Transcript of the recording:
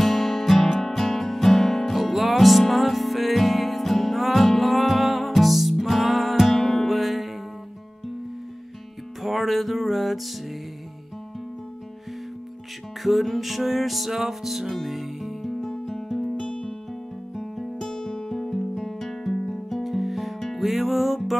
I lost my faith and I lost my way. You parted the Red Sea, but you couldn't show yourself to me. We will burn.